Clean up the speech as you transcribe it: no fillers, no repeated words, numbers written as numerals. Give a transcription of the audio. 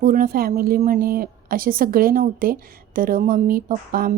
पूर्ण फॅमिली म्हणे असे सगळे नव्हते, तर मम्मी, पप्पा.